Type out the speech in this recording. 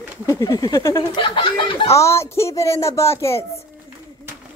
Oh, keep it in the buckets.